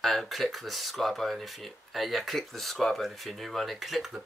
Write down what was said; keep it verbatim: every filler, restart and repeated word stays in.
And click the subscribe button if you, uh, yeah, click the subscribe button if you're new one, and click the